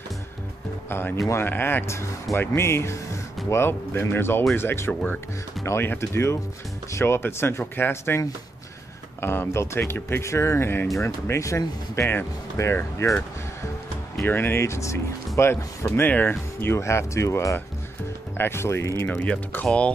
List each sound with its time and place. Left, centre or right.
0.8 s speech: left
9.2 s speech: left
14.2 s speech: left
16.1 s speech: left
19.0 s speech: centre